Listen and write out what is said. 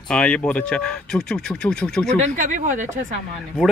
हाँ ये बहुत अच्छा है। छुक छुक छुक छुक छुक छुक। वुडन का भी बहुत अच्छा सामान है।